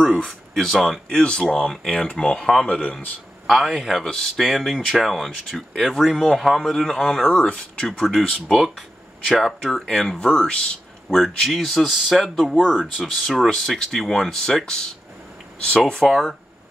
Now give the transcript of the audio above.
Proof is on Islam and Mohammedans. I have a standing challenge to every Mohammedan on earth to produce book, chapter, and verse where Jesus said the words of Surah 61:6. So far,